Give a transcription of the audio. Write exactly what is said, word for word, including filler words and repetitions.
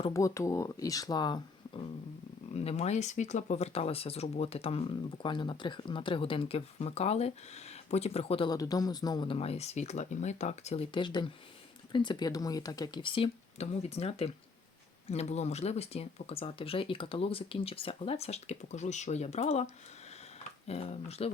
Роботу йшла, немає світла, поверталася з роботи, там буквально на три, на три годинки вмикали, потім приходила додому, знову немає світла. І ми так цілий тиждень, в принципі, я думаю, так як і всі, тому відзняти не було можливості показати. Вже і каталог закінчився, але все ж таки покажу, що я брала. Можливо,